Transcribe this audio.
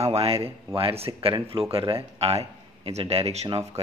Wire है, wire से current flow कर रहा है, I is the direction of.